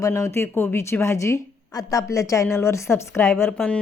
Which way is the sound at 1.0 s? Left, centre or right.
Left.